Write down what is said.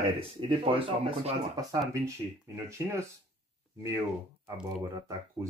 Eles. E depois vamos continuar. Se passaram 20 minutinhos, meu abóbora está cozido.